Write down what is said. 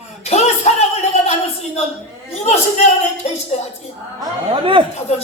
그 사랑을 내가 나눌 수 있는 이것이 내 안에 계셔야지. 아멘. 자존심.